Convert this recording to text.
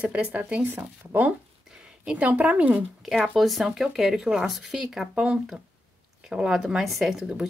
Prestar atenção, tá bom? Então, pra mim, é a posição que eu quero que o laço fique, a ponta, que é o lado mais certo do